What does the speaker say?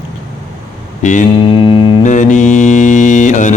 ഇന്നനീ അന.